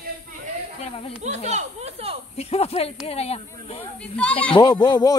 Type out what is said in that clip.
Piedra, papel y tijera. Piedra, papel y tijera ya. Vos, vos, vos.